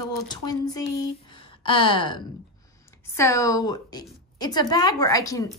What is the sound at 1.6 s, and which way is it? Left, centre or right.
Speech, centre.